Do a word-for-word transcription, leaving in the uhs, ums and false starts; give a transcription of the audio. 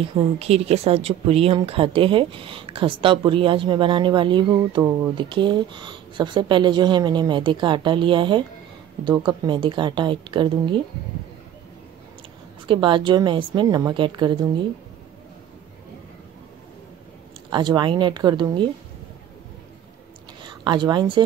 हूँ। खीर के साथ जो पूरी हम खाते हैं, खस्ता पूरी आज मैं बनाने वाली हूँ। तो देखिए, सबसे पहले जो है मैंने मैदे का आटा लिया है, दो कप मैदे का आटा ऐड कर दूँगी। उसके बाद जो है मैं इसमें नमक ऐड कर दूँगी, अजवाइन ऐड कर दूँगी। अजवाइन से।